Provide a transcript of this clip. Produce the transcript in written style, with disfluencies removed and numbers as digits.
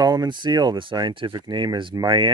Solomon seal, the scientific name is